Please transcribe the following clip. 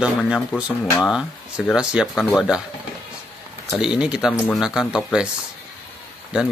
Sudah menyampur semua, segera siapkan wadah. Kali ini kita menggunakan toples dan